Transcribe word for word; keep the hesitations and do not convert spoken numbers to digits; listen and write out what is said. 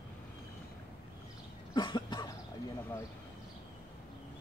Ahí viene otra vez.